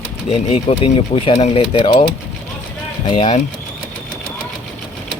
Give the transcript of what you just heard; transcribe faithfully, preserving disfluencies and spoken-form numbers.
Then ikutin nyo po siya ng letter O. Ayan.